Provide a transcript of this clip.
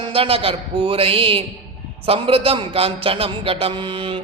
சந்தன கற்பூரை சம்ருதம் காஞ்சனம் கடம்.